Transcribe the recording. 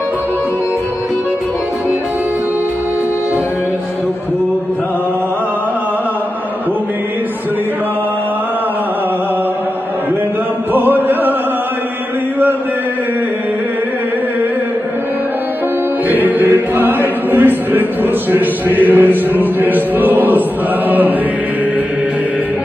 Često puta u mislima gledam polja i livade. Tebe, majku, ispred kuće šire ruke što ostale.